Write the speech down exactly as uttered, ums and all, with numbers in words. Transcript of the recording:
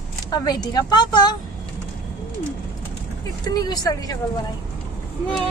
और बेटी का पापा। इतनी कुछ तगड़ी शक्ल बनाई।